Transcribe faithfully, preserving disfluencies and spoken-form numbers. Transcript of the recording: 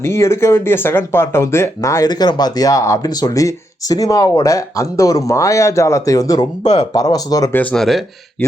நீ எடுக்க வேண்டிய செகண்ட் பார்ட்டை வந்து நான் எடுக்கிறேன் பாத்தியா அப்படின்னு சொல்லி சினிமாவோட அந்த ஒரு மாயாஜாலத்தை வந்து ரொம்ப பரவசத்தோட பேசினார்.